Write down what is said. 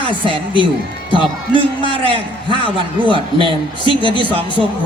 500,000 วิว ครับ หนึ่งมาแรง 5 วันรวด แมน ซิงเกิลที่ 2 ทรง